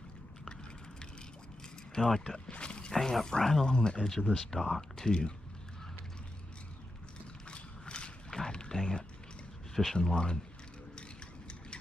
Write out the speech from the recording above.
They like to hang up right along the edge of this dock too. God dang it. Fishing line.